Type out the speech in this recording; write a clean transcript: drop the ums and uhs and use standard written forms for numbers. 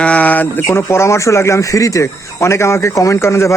কোনো পরামর্শ লাগলে আমি ফ্রিতে, অনেকে আমাকে কমেন্ট করেন যে ভাই।